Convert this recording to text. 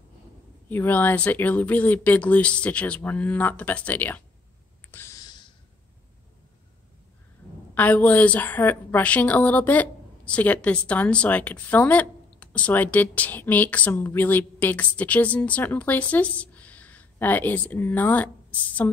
You realize that your really big loose stitches were not the best idea. I was rushing a little bit to get this done so I could film it, so I did make some really big stitches in certain places. That is not